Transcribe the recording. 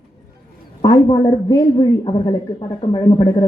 ஆய்வாளர் வேல்விழி அவர்களுக்கு பதக்கம் வழங்கப்படுகிறது.